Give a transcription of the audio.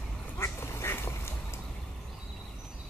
(no speech)